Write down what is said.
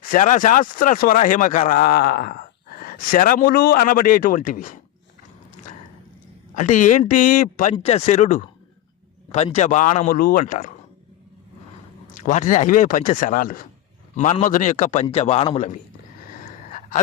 శరశాస్త్ర స్వరహిమకర, శరములు అనబడేటువంటివి అంటే ఏంటి? పంచశరుడు, పంచబాణములు అంటారు వాటిని. అవే పంచశరాలు, మన్మధుని యొక్క పంచబాణములవి.